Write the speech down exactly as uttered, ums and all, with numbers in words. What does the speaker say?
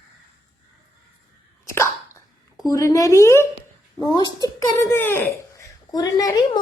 കുറുനരി മോഷ്ടിക്കരുത്, കുറുനരി.